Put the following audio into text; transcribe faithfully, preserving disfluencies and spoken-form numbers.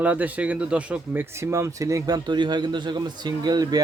বাংলাদেশে কিন্তু দর্শক maximum ceiling fan তৈরি হয় কিন্তু সেরকম সিঙ্গেল।